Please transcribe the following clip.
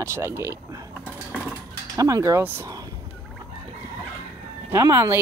Watch that gate. Come on, girls. Come on, ladies.